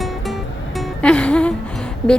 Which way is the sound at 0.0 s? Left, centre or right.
Centre.